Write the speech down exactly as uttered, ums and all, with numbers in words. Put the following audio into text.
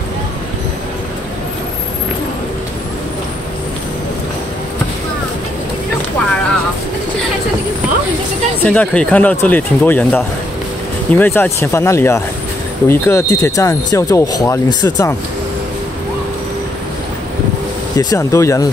现在可以看到这里挺多人的，因为在前方那里啊，有一个地铁站叫做华林寺站，也是很多人。